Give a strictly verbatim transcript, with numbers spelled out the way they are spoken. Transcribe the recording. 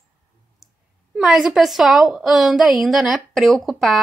Mas o pessoal anda ainda, né, preocupado.